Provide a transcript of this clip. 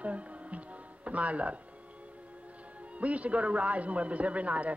My luck. We used to go to Reisenweber's every night.